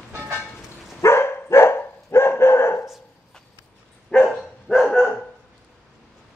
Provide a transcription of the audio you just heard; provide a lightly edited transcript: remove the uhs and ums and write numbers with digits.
(no speech)